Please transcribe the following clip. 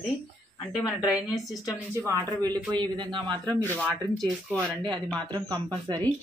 అంటే మన drainage system నుంచి వాటర్ వెళ్ళిపోయే విధంగా మాత్రం మీరు వాటరింగ్ చేసుకోవాలండి, అది మాత్రం కంపల్సరీ.